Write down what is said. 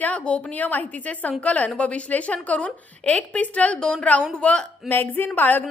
गोपनीय माहितीचे संकलन व विश्लेषण करून एक पिस्टल, 2 राऊंड व मॅगझिन बाळगणार.